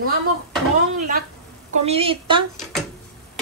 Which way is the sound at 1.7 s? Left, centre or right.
Centre.